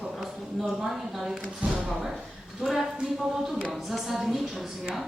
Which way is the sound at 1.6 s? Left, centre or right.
Right.